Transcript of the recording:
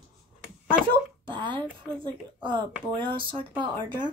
I feel bad for the boy I was talking about, Arjun.